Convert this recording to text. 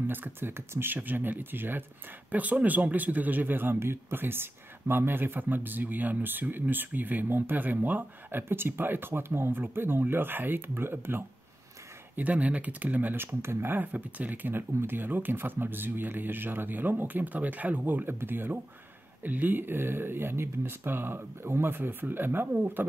الناس كتمشى في جميع الاتجاهات. Personne ne semblait se diriger vers un but précis. Ma mère et Fatma Bziouia nous suivaient, mon père et moi, à petits pas étroitement enveloppés dans leur haïk blanc. إذا هنا كيتكلم على شكون كان معاه، فبالتالي كاين الام ديالو، كاين فاطمة البزيويه اللي هي الجاره ديالهم، وكاين بطبيعة الحال هو والاب ديالو اللي يعني بالنسبة هما في الامام وبطبيعة.